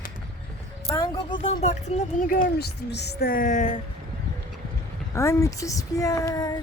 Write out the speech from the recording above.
Ben Google'dan baktığımda bunu görmüştüm işte. Ay, müthiş bir yer.